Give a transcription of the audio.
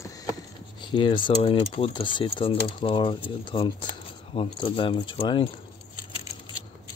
Here, so when you put the seat on the floor, you don't want to damage wiring.